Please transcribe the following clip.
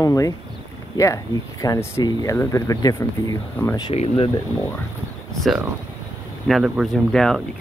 Only, yeah, you can kind of see a little bit of a different view. I'm going to show you a little bit more. So now that we're zoomed out, you